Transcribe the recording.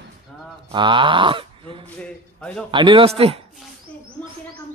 Aunty नमस्ते।